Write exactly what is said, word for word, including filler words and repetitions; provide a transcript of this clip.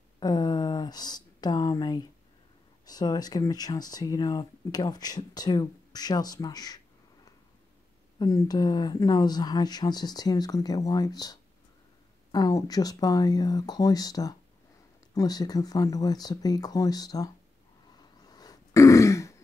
Uh, Starmie. So it's giving me a chance to, you know, get off ch two Shell Smash. And uh, now there's a high chance his team is gonna get wiped out just by uh, Cloyster. Unless he can find a way to beat Cloyster.